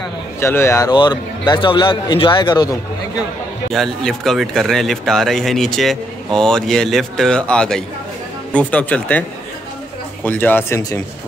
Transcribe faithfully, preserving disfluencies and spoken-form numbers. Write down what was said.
चलो यार, और best of luck, enjoy करो तुम। Thank you. यार लिफ्ट का वेट कर रहे हैं, लिफ्ट आ रही है नीचे और ये लिफ्ट आ गई। रूफ टॉप चलते हैं, खुल जा सिम सिम।